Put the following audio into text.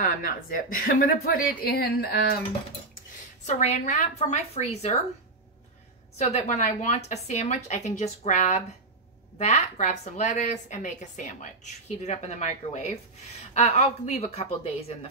Not zip. I'm going to put it in Saran wrap for my freezer so that when I want a sandwich, I can just grab that, grab some lettuce, and make a sandwich. Heat it up in the microwave. I'll leave a couple days in the